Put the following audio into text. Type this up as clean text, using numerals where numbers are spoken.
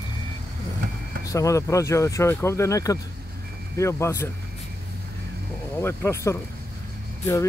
Samo da prođe ovaj čovjek. Ovde je nekad bio bazen. Ovaj prostor gdje vi